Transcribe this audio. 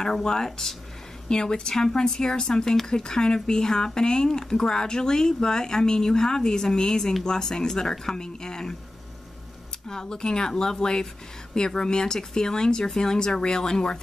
What. You know, with Temperance here, something could kind of be happening gradually, but I mean, you have these amazing blessings that are coming in. Looking at love life, we have romantic feelings. Your feelings are real and worth